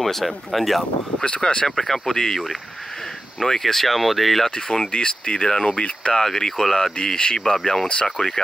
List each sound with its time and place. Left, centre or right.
0.0 s speech: centre
1.2 s speech: left
1.8 s speech: centre
3.4 s speech: centre
4.5 s speech: centre
6.2 s speech: centre
7.2 s speech: left
7.4 s speech: centre
8.2 s speech: left